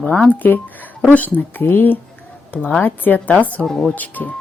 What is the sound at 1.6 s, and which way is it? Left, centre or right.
Speech, left.